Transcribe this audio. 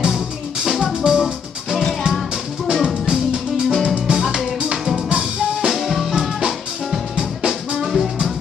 Assim, o amor é azulzinho, adeus, sou.